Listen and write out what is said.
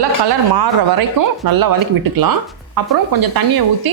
நல்லா கலர் மாறுற வரைக்கும் நல்லா வதக்கி விட்டுக்கலாம். அப்புறம் கொஞ்சம் தண்ணியை ஊற்றி.